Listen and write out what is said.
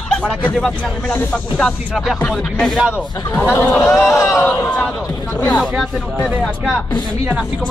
¿Para qué llevas una remera de facultad si rapeas como de primer grado? Andate para otro lado. No entiendo qué hacen ustedes acá. Me miran así como.